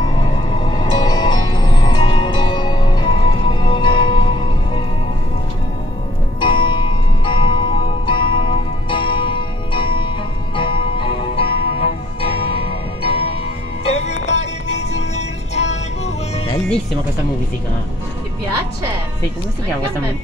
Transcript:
Bellissima questa musica. Ti piace? Sì, come si chiama questa musica?